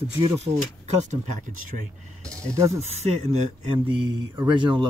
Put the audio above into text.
The beautiful custom package tray. It doesn't sit in the original.